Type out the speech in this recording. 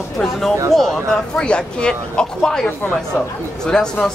Prisoner of war. I'm not free. I can't acquire for myself. So that's what I'm